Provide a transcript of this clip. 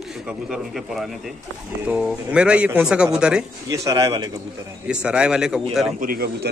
तो कबूतर उनके पुराने थे। तो उमेर भाई ये कौन सा कबूतर है? ये सराय वाले कबूतर हैं। ये सराय वाले कबूतर है। रामपुरी कबूतर।